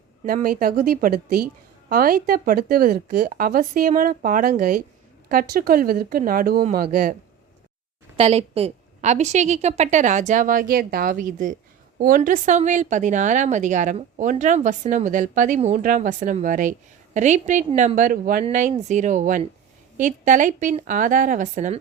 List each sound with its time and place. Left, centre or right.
0.3 s a woman's voice: right
8.1 s a woman's voice: right